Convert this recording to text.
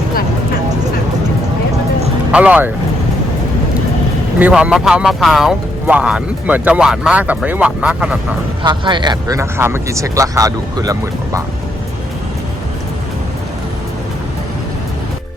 อร่อย มีความมะพร้าวมะพร้าวหวานเหมือนจะหวานมากแต่ไม่หวานมากขนาดนั้นพาไข่แอดด้วยนะคะ เมื่อกี้เช็คราคาดูคืนละ10,000กว่าบาท